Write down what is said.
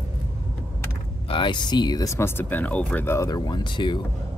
I see, this must have been over the other one too.